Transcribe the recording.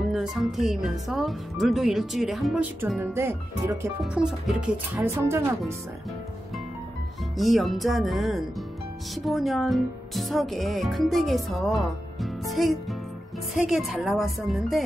없는 상태이면서 물도 일주일에 한 번씩 줬는데 이렇게 폭풍 이렇게 잘 성장하고 있어요. 이 염좌는 15년 추석에 큰 댁에서 3개 잘 나왔었는데.